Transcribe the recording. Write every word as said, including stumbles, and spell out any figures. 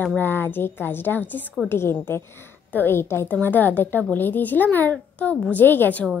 আমরা যে কাজটা হচ্ছে স্কুটি কিনতে। তো এইটাই তোমাদের অর্ধেকটা বলেই দিয়েছিলাম, আর তো বুঝেই গেছো।